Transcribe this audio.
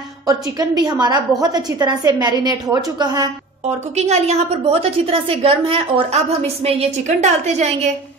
और चिकन भी हमारा बहुत अच्छी तरह से मैरिनेट हो चुका है और कुकिंग ऑयल यहाँ पर बहुत अच्छी तरह से गर्म है। और अब हम इसमें ये चिकन डालते जाएंगे।